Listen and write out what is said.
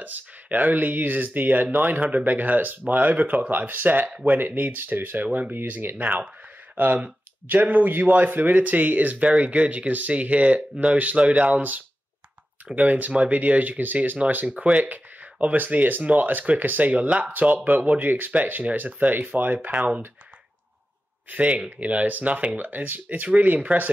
It only uses the 900 megahertz, my overclock that I've set, when it needs to, so it won't be using it now. General UI fluidity is very good. You can see here, no slowdowns. Go into my videos, you can see it's nice and quick. Obviously, it's not as quick as, say, your laptop, but what do you expect? You know, it's a £35 thing. You know, it's nothing. It's really impressive.